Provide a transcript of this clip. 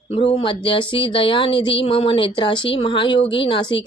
भ्रूमध्यासी दयानिधी मम नेत्राशी महायोगी नासिके.